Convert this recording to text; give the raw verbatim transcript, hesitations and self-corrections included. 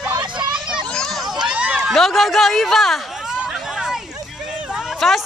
Go, go, go, Eva! Fast.